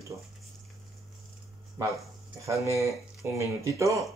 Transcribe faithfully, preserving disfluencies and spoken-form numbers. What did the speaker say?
Vale, dejadme un minutito.